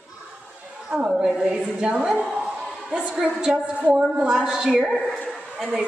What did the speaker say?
All right, ladies and gentlemen, this group just formed last year, and they